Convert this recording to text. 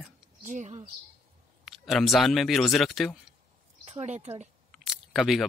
जी हाँ। रमज़ान में भी रोज़े रखते हो? थोड़े थोड़े। कभी कभी।